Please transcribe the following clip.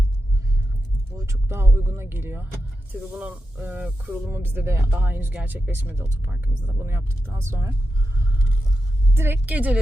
Bu çok daha uyguna geliyor. Tabii bunun kurulumu bizde de daha henüz gerçekleşmedi otoparkımızda. Bunu yaptıktan sonra direkt geceleri.